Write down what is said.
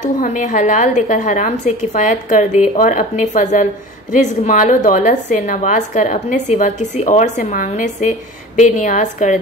तू हमें हलाल देकर हराम से किफ़ायत कर दे और अपने फ़ज़ल रिज़्क़ मालो दौलत से नवाज कर अपने सिवा किसी और से मांगने से बेनियाज कर।